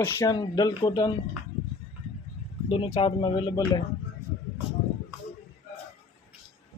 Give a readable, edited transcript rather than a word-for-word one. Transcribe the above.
Russian डल cotton दोनों chart में available है।